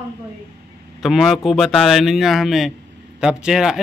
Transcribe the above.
तुम को बता रहे नहीं हमें, तब चेहरा।